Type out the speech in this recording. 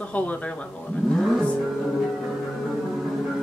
A whole other level of intense.